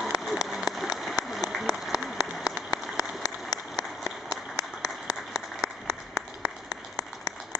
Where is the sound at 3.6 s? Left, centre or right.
Centre.